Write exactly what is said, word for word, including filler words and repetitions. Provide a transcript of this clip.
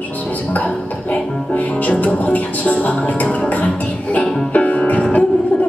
Je suis au cœur de lait. Je vous reviens ce soir, le cœur gratiné.